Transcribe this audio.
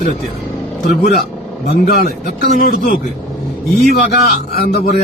എത്തിയത്. ത്രിപുര, ബംഗാള്, ഇതൊക്കെ നിങ്ങൾ എടുത്തു നോക്ക്. ഈ വക എന്താ പറയാ.